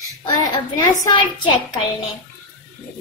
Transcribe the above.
और अपना salt check कर लें।